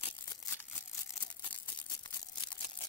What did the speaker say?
(no speech)